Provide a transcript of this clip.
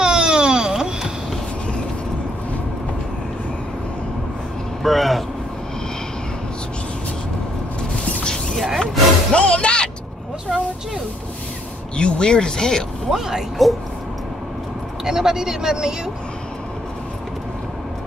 Bruh. Yeah? No, I'm not. What's wrong with you? You weird as hell. Why? Oh. Ain't nobody did nothing to you.